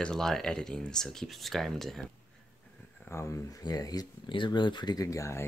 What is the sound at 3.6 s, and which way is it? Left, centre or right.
Speech, left.